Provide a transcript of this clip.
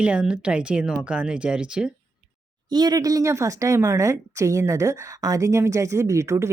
അതൊന്ന് ട്രൈ ചെയ്ത് നോക്കാമെന്ന് വിചാരിച്ച്. ഈ ഒരു ഇഡ്ഡലി ഞാൻ ഫസ്റ്റ് ടൈമാണ് ചെയ്യുന്നത്. ആദ്യം ഞാൻ വിചാരിച്ചത് ബീട്രൂട്ട്.